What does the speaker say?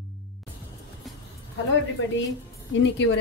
Hello everybody, இன்னைக்கு ஒரு